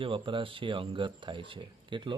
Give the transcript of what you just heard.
વપરાશ છે એ અંગત થાય છે. કેટલો?